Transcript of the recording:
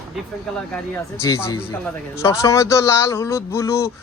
Different colour গাড়ি আছে। জি। Colour দেখেন। সবসময় তো লাল, হলুদ, ব্লু।